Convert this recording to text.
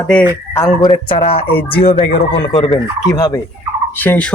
ছাদে আঙ্গুরের চারা এই জিও ব্যাগে রোপণ করবেন কিভাবে, সেই।